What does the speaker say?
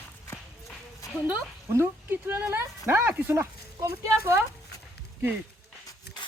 বন্ধু। বন্ধু। কি তুলে না? না, কিছু না। কমিটি আকো। কি?